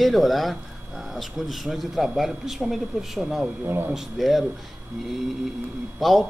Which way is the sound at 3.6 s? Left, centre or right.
Right.